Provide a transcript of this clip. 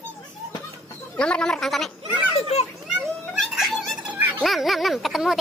Nomor angkanya. 6 6 6 ketemu.